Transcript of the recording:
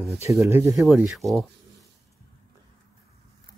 제거를 해버리시고.